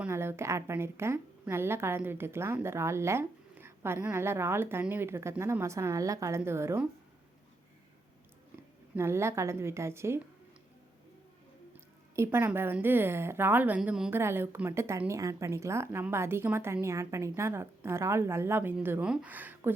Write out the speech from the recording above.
அளவுக்கு ஆட் பண்ணியிருக்கேன். நல்லா கலந்து விட்டுக்கலாம். இந்த இறாலில் பாருங்கள், நல்லா இறால் தண்ணி விட்டுருக்கிறதுனால மசாலா நல்லா கலந்து வரும். நல்லா கலந்து விட்டாச்சு. இப்போ நம்ம வந்து இறால் வந்து முங்குற அளவுக்கு மட்டும் தண்ணி ஆட் பண்ணிக்கலாம். ரொம்ப அதிகமாக தண்ணி ஆட் பண்ணிக்கிட்டால் இறால் நல்லா வெந்துடும். கொஞ்சம்.